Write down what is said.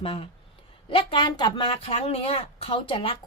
มา และการกลับมาครั้งนี้เขาจะรัก